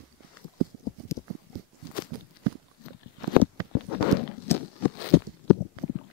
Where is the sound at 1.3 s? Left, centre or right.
Right.